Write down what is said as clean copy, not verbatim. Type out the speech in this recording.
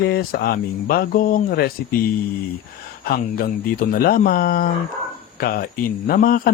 Sa aming bagong recipe. Hanggang dito na lamang. Kain na mga.